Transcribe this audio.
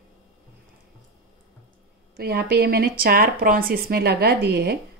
तो यहाँ पे ये मैंने 4 प्रॉन्स इसमें लगा दिए हैं।